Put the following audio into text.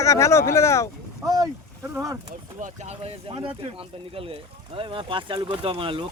ফেলো, ফেলে দাও। और सुबह 4 बजे से हम काम पे निकल गए। পাস চালু করতে হবে না লোক।